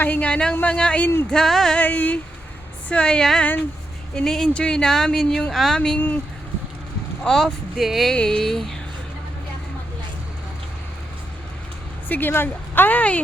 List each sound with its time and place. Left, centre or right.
0.0 s speech: centre
1.8 s speech: centre
7.3 s speech: centre
8.1 s speech: centre
12.0 s speech: left